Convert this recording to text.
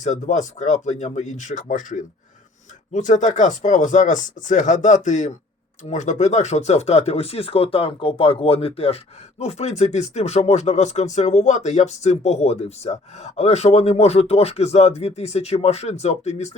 З вкрапленнями інших машин. Ну, це така справа. Зараз це гадати можна інакше, це втрати російського танкового парку, вони теж. Ну, в принципі, з тим, що можна розконсервувати, я б з цим погодився. Але що вони можуть трошки за 2000 машин, це оптимістично.